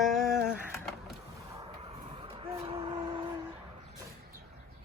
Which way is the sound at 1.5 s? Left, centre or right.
Right.